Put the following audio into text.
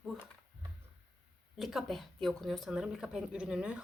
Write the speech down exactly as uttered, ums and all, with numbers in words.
Bu Likape diye okunuyor sanırım. Likape'nin ürününü.